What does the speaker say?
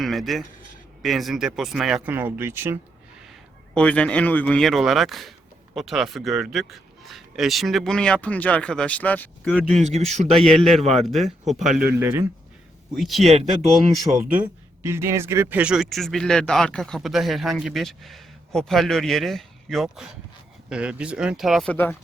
Benzin deposuna yakın olduğu için. O yüzden en uygun yer olarak o tarafı gördük. Şimdi bunu yapınca arkadaşlar, gördüğünüz gibi şurada yerler vardı hoparlörlerin. Bu iki yerde dolmuş oldu. Bildiğiniz gibi Peugeot 301'lerde arka kapıda herhangi bir hoparlör yeri yok. Biz ön tarafı da